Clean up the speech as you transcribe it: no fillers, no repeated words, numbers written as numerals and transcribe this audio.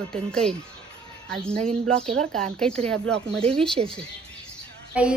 होते आणि काही नाही. आज नवीन ब्लॉग आहे बरं का आणि काहीतरी ह्या ब्लॉगमध्ये विशेष आहे. काही.